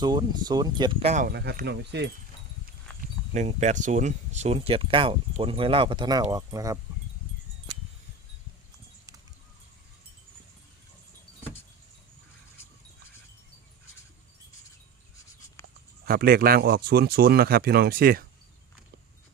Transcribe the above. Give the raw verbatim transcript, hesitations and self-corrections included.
ศูนย์ศูนย์เจ็ดเก้านะครับพี่น้องพี่ หนึ่งแปดศูนย์ศูนย์เจ็ดเก้าผลหวยเล่าพัฒนาออกนะครับ ครับเลขล่างออกศูนย์ศูนย์นะครับพี่น้องพี่